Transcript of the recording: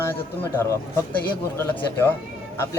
तुम्ही ठरवा. फक्त एक गोष्ट लक्षात ठेवा, आपल्या.